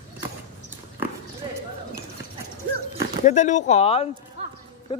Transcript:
Kadalukan?